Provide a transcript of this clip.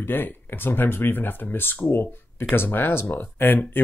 day, and sometimes would even have to miss school because of my asthma. And it